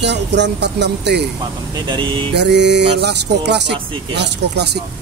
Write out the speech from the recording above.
Ukuran 46T. 46T dari Lasco Classic. Ya? Lasco Classic.